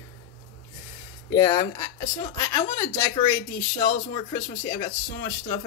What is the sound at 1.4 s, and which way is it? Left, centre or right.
Speech, centre.